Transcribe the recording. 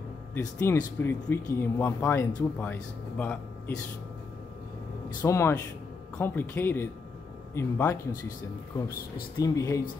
The steam is pretty tricky in 1 pi and 2 pies, but it's so much complicated in vacuum system because steam behaves